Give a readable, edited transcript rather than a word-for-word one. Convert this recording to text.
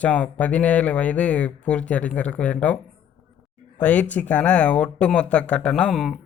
17 வயது பூர்த்தி அடைந்திருக்க வேண்டும். பயிற்சிக்கான ஒட்டுமொத்த கட்டணம்.